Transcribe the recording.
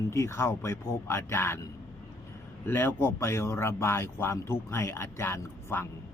ที่เข้าไปพบอาจารย์ แล้วก็ไประบายความทุกข์ให้อาจารย์ฟัง